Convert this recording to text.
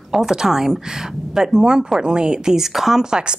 All the time, but more importantly, these complex